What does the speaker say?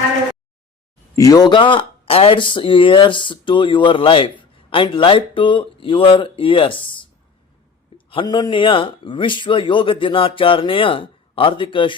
Yoga adds years to your life and life to your years. 11ನೆಯ ವಿಶ್ವ ಯೋಗ ದಿನಾಚರಣೆಯ ಹಾರ್ದಿಕ.